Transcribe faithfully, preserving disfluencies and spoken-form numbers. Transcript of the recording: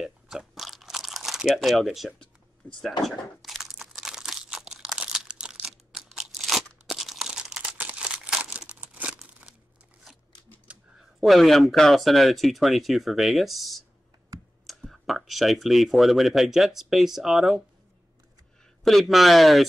So, yeah, they all get shipped in stature. William Karlsson at a two twenty-two for Vegas. Mark Scheifele for the Winnipeg Jets, base auto. Philippe Myers.